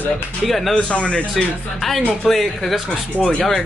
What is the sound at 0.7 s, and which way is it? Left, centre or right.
Speech, centre.